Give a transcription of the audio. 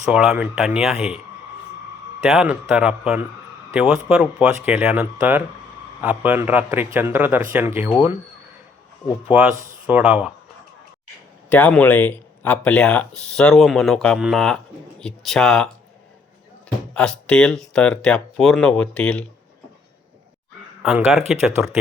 16 मिनिटांनी आहे. त्यानंतर आपण दिवसभर उपवास केल्यानंतर आपण रात्री चंद्रदर्शन घेऊन उपवास सोडावा. त्यामुळे आपल्या सर्व मनोकामना, इच्छा असतील तर त्या पूर्ण होतील. अंगारकी चतुर्थी.